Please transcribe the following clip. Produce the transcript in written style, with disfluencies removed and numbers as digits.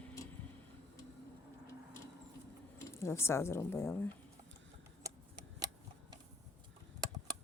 Вже все зробили.